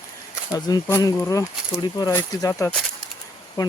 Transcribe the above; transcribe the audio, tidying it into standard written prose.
अजून पण गुरं थोडीफार आहेत, ती जातात. पण.